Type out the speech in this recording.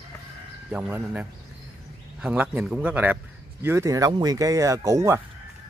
Vòng lên anh em. Thân lắc nhìn cũng rất là đẹp. Dưới thì nó đóng nguyên cái cũ à.